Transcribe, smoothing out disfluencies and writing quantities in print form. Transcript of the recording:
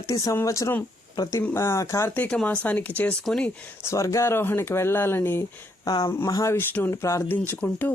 ప్రతి సంవత్సరం ప్రతి కార్తీక మాసానికి చేసుకుని స్వర్గారోహణకి వెళ్ళాలని మహావిష్ణువుని ప్రార్థించుకుంటూ.